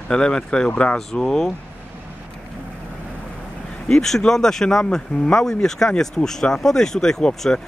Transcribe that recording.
Element krajobrazu. I przygląda się nam mały mieszkaniec Tłuszcza. Podejdź tutaj, chłopcze.